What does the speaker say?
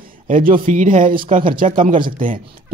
जो फीड है इसका खर्चा कम कर सकते हैं।